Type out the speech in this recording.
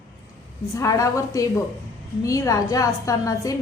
झाडावर ते बघ, मी राजा असतानाचे.